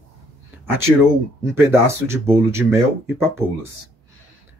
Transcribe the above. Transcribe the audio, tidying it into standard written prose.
Atirou um pedaço de bolo de mel e papoulas.